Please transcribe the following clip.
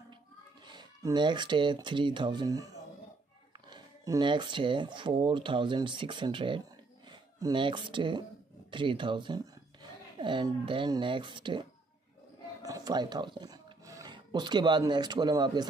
Next है 3000, next है 4600, next 3000 and then next 5000। उसके बाद नेक्स्ट कॉलम आपके।